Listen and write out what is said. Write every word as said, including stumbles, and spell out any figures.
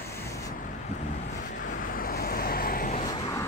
(no speech)